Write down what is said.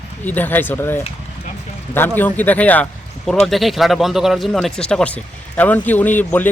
দেখাইছে, ওটারে ধামকি হুমকি দেখাইয়া প্রভাব দেখাই খেলাটা বন্ধ করার জন্য অনেক চেষ্টা করছে। এমনকি উনি বললে।